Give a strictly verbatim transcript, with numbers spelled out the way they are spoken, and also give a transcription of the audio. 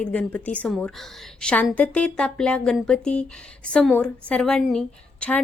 गणपतीसमोर शांततेत आपल्या गणपती समोर सर्वांनी छान.